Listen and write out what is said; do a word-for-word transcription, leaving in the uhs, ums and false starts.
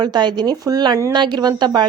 ಇದ್ದೀನಿ. ಫುಲ್ ಹಣ್ಣಾಗಿರುವಂಥ ಬಾಳೆ.